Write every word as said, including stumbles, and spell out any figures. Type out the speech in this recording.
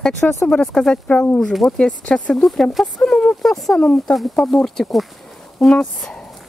Хочу особо рассказать про лужи. Вот я сейчас иду прям по самому, по самому там, по бортику. У нас